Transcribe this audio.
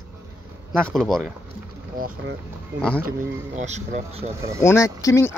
Naqd puli borga. Oxiri 12 ming oshiqroq shu atrof. 12 ming.